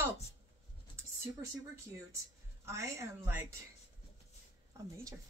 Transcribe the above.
Super, super cute. I am like a major.